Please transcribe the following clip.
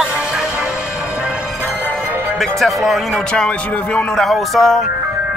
Big Teflon, you know, challenge. You know, if you don't know that whole song,